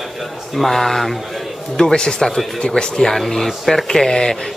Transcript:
Ma dove sei stato tutti questi anni? Perché?